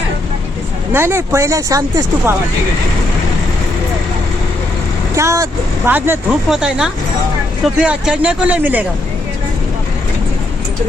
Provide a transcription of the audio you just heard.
नहीं, पहले शांति स्तूपा। क्या बाद में धूप होता है ना, तो फिर चढ़ने को नहीं मिलेगा।